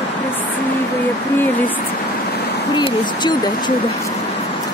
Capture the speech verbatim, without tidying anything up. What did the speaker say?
Красивая прелесть, прелесть, чудо, чудо.